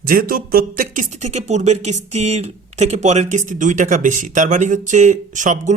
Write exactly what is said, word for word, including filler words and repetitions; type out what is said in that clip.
যেহেতু প্রত্যেক কিস্তি থেকে পূর্বের কিস্তির থেকে পরের কিস্তি দুই টাকা বেশি, তার মানে হচ্ছে সবগুলো।